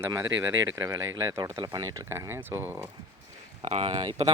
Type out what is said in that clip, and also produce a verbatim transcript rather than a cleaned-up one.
அந்த மாதிரி விதை எடுக்கிற வேலைகளை தோட்டத்தில் பண்ணிகிட்ருக்காங்க. ஸோ இப்போ தான்.